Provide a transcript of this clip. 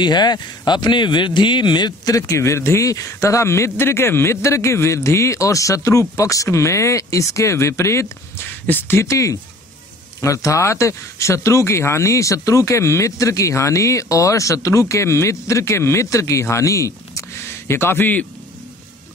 है अपनी वृद्धि, मित्र की वृद्धि तथा मित्र के मित्र की वृद्धि और शत्रु पक्ष में इसके विपरीत स्थिति, अर्थात शत्रु की हानि, शत्रु के मित्र की हानि और शत्रु के मित्र के मित्र की हानि। ये काफी।